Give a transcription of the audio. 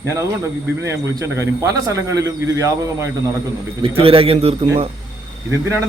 ഞാൻ അതുകൊണ്ട് ബിബിനെ ഞാൻ വിളിച്ചതിന്റെ കാര്യം, പല സ്ഥലങ്ങളിലും ഇത് വ്യാപകമായിട്ട് നടക്കുന്നുണ്ട്. വ്യക്തിവൈരാഗ്യം തീർക്കുന്ന ഇതെന്തിനാണ്?